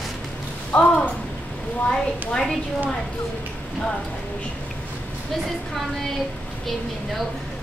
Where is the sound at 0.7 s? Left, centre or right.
Centre.